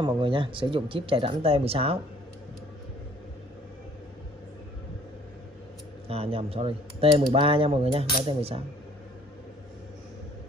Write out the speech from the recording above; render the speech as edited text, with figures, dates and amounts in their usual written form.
Mọi người nha, sử dụng chip chạy rãnh T16. À nhầm, sorry, T13 nha mọi người nha, phải T16.